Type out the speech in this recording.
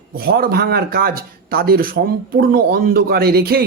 ঘর ভাঙার কাজ তাদের সম্পূর্ণ অন্ধকারে রেখেই।